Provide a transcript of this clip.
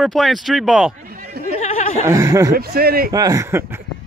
We're playing street ball. Rip City.